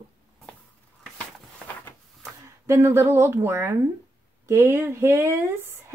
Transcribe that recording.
Then the little old worm gave his